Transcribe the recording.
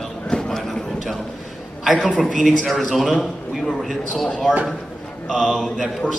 Buy another hotel. I come from Phoenix, Arizona. We were hit so hard that